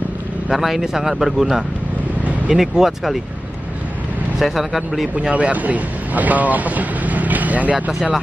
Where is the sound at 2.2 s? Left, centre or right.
Right.